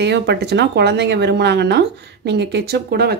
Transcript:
தேவைப்பட்டுச்சுன்னா குழந்தைங்க விரும்புனாங்கன்னா நீங்கள் கெச்சப் கூட.